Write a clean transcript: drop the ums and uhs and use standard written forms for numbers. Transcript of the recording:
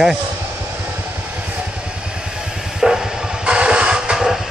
Okay.